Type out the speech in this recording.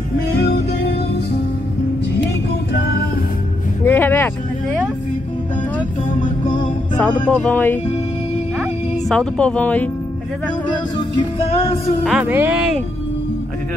Meu Deus, te encontrar. E aí, Rebeca? Deus. Sal do povão aí. Hã? Sal do povão aí. Meu Deus, o que faço? Amém.